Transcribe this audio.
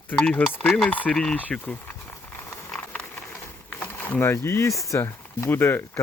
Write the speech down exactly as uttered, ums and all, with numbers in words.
Твій гостинець, Сергійчику. Наїсться, буде.